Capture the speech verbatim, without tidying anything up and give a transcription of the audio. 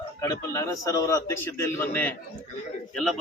ಕಡಪಲ್ Nagaraj sir ಅವರ ಅಧ್ಯಕ್ಷತೆಯಲ್ಲಿ ಮೊನ್ನೆ ಎಲ್ಲ.